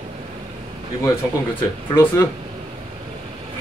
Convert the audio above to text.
이번에 정권 교체 플러스.